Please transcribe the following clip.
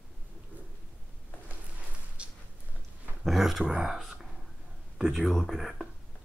I have to ask, did you look at it?